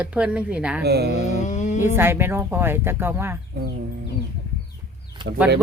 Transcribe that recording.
เพิ่นจังซี่นะ เออ นิสัยแม่น้องพลอยแต่เก่ามา เออ คันผู้ใด